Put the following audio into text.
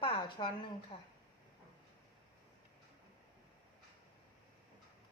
เปล่าช้อนหนึ่งค่ะ